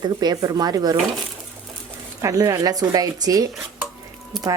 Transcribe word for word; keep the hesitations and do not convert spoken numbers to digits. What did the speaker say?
Paper மாதிரி வரும். கல் நல்லா சூடாயிடுச்சு.